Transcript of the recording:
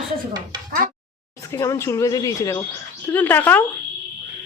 আজকে কেমন চুল বেঁধে দিয়েছি দেখো। তুতুল তাকাও।